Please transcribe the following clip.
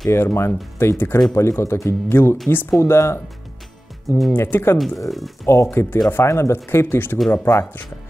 Ir man tai tikrai paliko tokį gilų įspaudą, ne tik, kad o kaip tai yra faina, bet kaip tai iš tikrųjų yra praktiška.